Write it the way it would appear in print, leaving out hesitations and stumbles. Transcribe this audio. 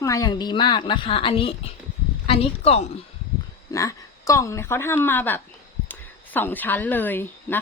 มาอย่างดีมากนะคะ อันนี้กล่อง นะ กล่องเนี่ยเขาทำมาแบบ สองชั้นเลยนะ